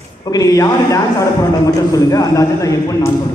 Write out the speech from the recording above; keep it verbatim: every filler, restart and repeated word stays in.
Okay, நீங்கள் யார் dance ஆட போகிறோன்றத மட்டும் சொல்லுங்கள். அந்த அஜெண்டா எப்போன்னு நான் சொல்கிறேன்.